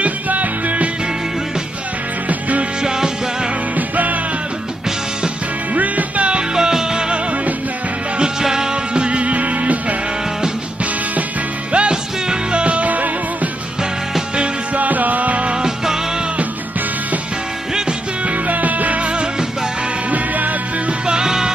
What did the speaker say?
Reflecting good times and bad. Remember the times we had. There's still love inside our heart. It's too bad we had to part.